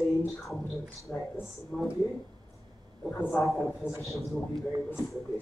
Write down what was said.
Deemed competent to make this, in my view, because I think physicians will be very risk averse.